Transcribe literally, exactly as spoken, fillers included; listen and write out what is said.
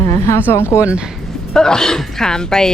เฮาสองคน ขามไป